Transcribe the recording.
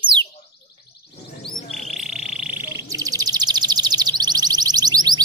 (no speech)